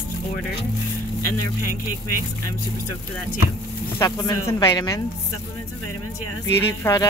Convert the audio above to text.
Order and their pancake mix. I'm super stoked for that too. Supplements and vitamins. Supplements and vitamins, yes. Beauty products.